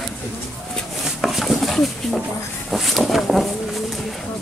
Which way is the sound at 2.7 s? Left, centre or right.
Centre.